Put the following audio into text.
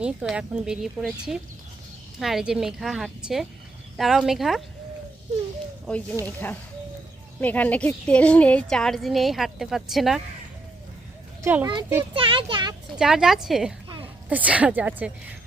তো এখন বেরিয়ে পড়েছি। আর এই যে মেঘা হাঁটছে, দাঁড়াও মেঘা, ওই যে মেঘা, মেঘার নাকি তেল নেই, চার্জ নেই, হাঁটতে পারছে না। চলো, চার্জ আছে? তো চার্জ আছে।